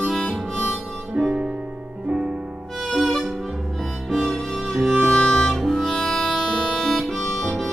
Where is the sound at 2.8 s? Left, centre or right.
Centre.